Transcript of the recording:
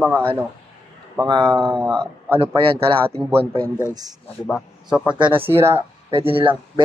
Mga ano pa yan, kalahating buwan pa yan guys, diba? So pagka nasira, pwede nilang